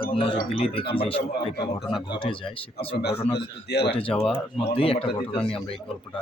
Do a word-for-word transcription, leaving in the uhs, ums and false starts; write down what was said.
নজর দিলেই দেখি যে এইসব টাইপের ঘটনা ঘটে যায়। সে কিছু ঘটনা ঘটে যাওয়ার মধ্যেই একটা ঘটনা নিয়ে আমরা এই গল্পটা।